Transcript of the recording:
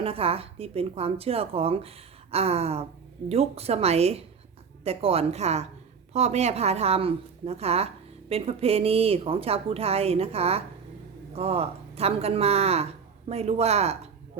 นะคะนี่เป็นความเชื่อของ ยุคสมัย แต่ก่อนค่ะ พ่อแม่พาทำนะคะ เป็นประเพณีของชาวภูไทยนะคะ ก็ทำกันมาไม่รู้ว่า